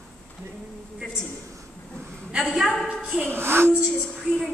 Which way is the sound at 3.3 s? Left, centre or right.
Right.